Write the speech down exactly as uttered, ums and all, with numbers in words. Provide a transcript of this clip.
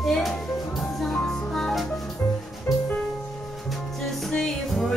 Is on the spot to see if.